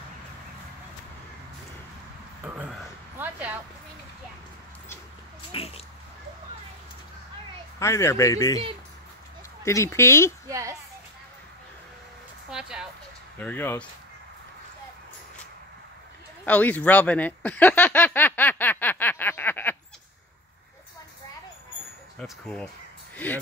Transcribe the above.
Watch out. His name is Jack. His name is All right. Hi there, baby. Did he pee? Yes. Watch out. There he goes. Oh, he's rubbing it. That's cool.